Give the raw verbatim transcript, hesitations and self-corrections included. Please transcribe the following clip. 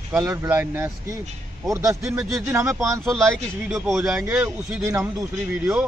Colour blindness की। और दस दिन में जिस दिन हमें पाँच सौ लाइक इस वीडियो पे हो जाएंगे उसी दिन हम दूसरी वीडियो।